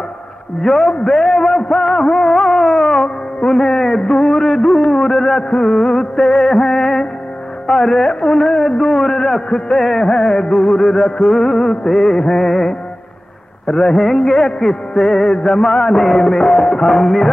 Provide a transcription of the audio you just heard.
जो बेवफा हो उन्हें दूर दूर रखते हैं, अरे उन्हें दूर रखते हैं, दूर रखते हैं। रहेंगे किससे जमाने में हम।